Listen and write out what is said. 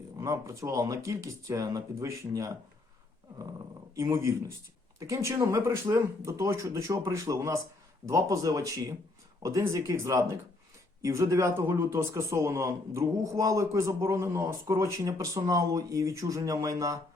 Вона працювала на кількість, на підвищення імовірності. Таким чином, ми прийшли до того, до чого прийшли. У нас два позивачі, один з яких зрадник. І вже 9 лютого скасовано другу ухвалу, якою заборонено скорочення персоналу і відчуження майна.